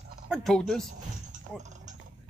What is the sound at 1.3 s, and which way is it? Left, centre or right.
Mechanisms, right.